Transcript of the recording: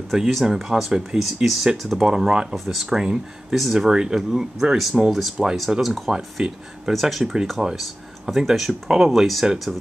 The username and password piece is set to the bottom right of the screen. This is a very, very small display, so it doesn't quite fit, but it's actually pretty close. I think they should probably set it to the